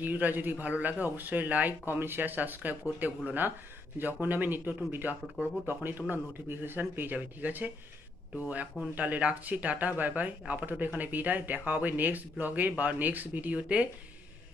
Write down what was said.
ভিডিওটা যদি ভালো লাগে অবশ্যই like, comment, share, subscribe করতে ভুলো না। যখন আমি নিত্য নতুন ভিডিও আপলোড করবো তখনই তোমরা নোটিফিকেশান পেয়ে যাবে, ঠিক আছে? তো এখন তাহলে রাখছি, tata, bye bye. আপাতত এখানে বিদায়, দেখা হবে নেক্সট ব্লগে বা নেক্সট ভিডিওতে।